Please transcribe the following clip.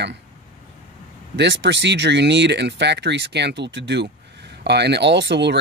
This procedure you need in factory scan tool to do. And it also will